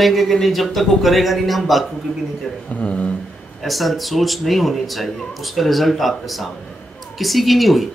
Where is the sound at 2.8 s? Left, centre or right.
Left.